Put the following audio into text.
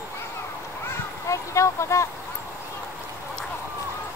大輝どこだ。